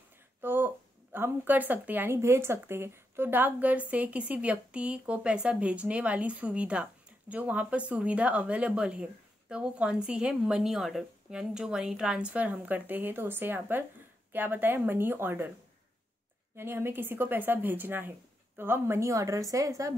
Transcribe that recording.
तो हम कर सकते हैं, यानी भेज सकते हैं। तो डाकघर से किसी व्यक्ति को पैसा भेजने वाली सुविधा, जो वहाँ पर सुविधा अवेलेबल है, तो वो कौन सी है? मनी ऑर्डर, यानी जो मनी ट्रांसफ़र हम करते हैं तो उसे यहाँ पर क्या बताया? मनी ऑर्डर, यानी हमें किसी को पैसा भेजना है तो हम मनी ऑर्डर से ऐसा।